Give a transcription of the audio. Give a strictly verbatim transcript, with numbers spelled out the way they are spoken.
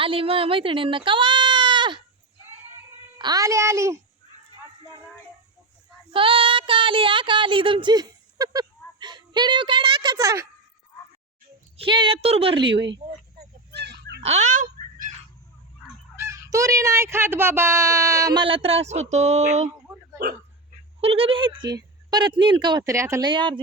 आली म मैत्रिणींना कवा आली आली. हो, आका आली, आका आली तुमची. हिडीव काढ आकाचा. हे या तूर भरली वय. आव, तुरी नाही खात बाबा, मला त्रास होतो. हुलग बी आहेत की, परत नेन कवा तरी, आता लय अर्जंट.